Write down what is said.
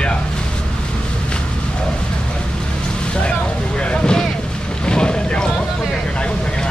啊。